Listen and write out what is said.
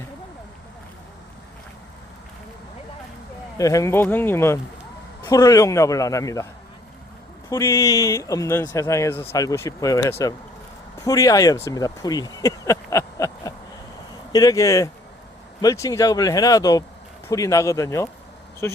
행복 형님은 풀을 용납을 안 합니다. 풀이 없는 세상에서 살고 싶어요 해서 풀이 아예 없습니다. 풀이. 이렇게 멀칭 작업을 해놔도 풀이 나거든요.